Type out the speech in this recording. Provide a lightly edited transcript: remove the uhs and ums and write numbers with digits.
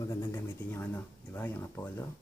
Magandang gamitin yung ano, di ba? Yung Apollo.